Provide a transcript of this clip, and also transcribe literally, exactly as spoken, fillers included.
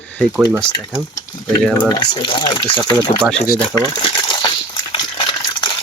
এই কই মাছ দেখেন, এই যে আমরা আপনাদেরকে বাঁশি দিয়ে দেখাবো।